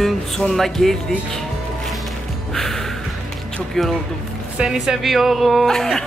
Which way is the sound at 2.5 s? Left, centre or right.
Centre.